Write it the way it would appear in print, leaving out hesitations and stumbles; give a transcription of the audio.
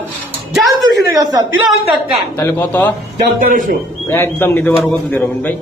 যান 200 টাকা স্যার, দিলাম টাকা। তাহলে কত? যান 1300। একদম নিতে পারবো কত দিয়ে রবিন ভাই?